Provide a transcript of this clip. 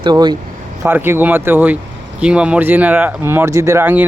হই, পার্কে ঘুমাতে হই, কিংবা মসজিদের আঙিনা।